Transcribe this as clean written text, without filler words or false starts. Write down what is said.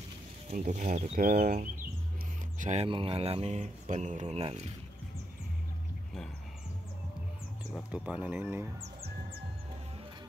Untuk harga saya mengalami penurunan. Nah, di waktu panen ini.